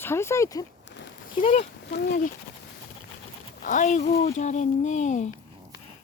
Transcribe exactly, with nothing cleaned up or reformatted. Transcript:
잘했어, 하여튼. 기다려, 정리하게. 아이고, 잘했네.